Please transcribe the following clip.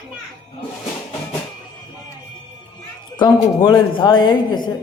કંકુ ઘોળેલી થાળી આવી ગઈ છે.